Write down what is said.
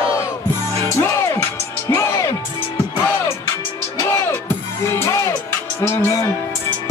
Uou, uou, uou, uou, uou. Aham.